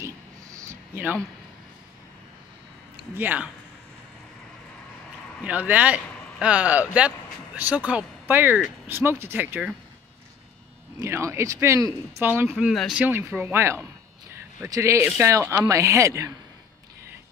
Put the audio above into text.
You know? Yeah. You know, that so-called fire smoke detector, you know, it's been falling from the ceiling for a while. But today it fell on my head.